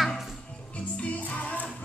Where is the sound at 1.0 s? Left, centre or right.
Left.